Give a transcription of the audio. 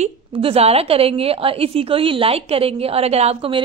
गुजारा करेंगे और इसी को ही लाइक करेंगे। और अगर आपको मेरे